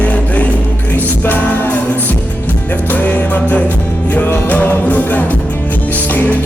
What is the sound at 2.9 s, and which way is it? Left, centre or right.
Music, left.